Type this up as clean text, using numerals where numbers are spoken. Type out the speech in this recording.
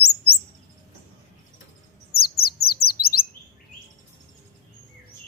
(no speech)